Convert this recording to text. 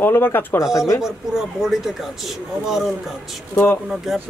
All over কাজ করা থাকবে, অল ওভার পুরো বডিতে কাজ, ওভারঅল কাজ, তো কোনো গ্যাপ।